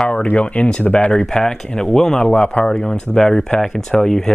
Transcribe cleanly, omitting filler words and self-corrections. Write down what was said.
Power to go into the battery pack, and it will not allow power to go into the battery pack until you hit